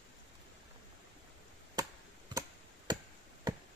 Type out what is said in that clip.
(no speech)